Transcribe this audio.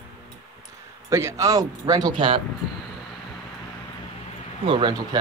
But yeah, oh, rental cat. Hello, rental cat.